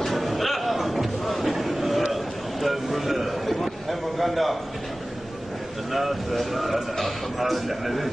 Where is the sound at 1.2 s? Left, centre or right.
Centre.